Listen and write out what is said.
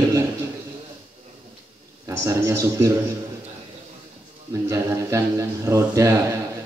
Kasarnya supir menjalankan roda.